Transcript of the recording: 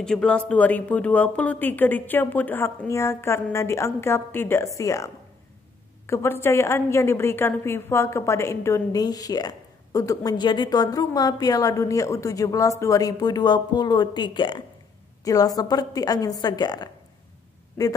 U17 2023 dicabut haknya karena dianggap tidak siap. Kepercayaan yang diberikan FIFA kepada Indonesia untuk menjadi tuan rumah Piala Dunia U17 2023 jelas seperti angin segar. Di